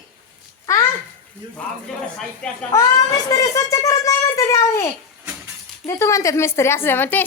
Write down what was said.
हा? ओ मिस्त्री स्वच्छ करत नाही म्हणते ते. अहो हे देतो म्हणतात मिस्त्री, असं मग.